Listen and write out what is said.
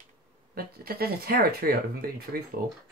But there's a terror trio, if I'm being truthful.